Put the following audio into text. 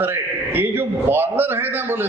है। ये जो बॉर्डर है ना बोले।